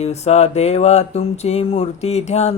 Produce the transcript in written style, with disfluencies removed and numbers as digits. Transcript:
दिवसा देवा तुमची मूर्ती ध्यान.